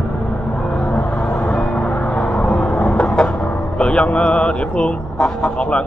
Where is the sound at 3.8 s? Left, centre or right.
Centre.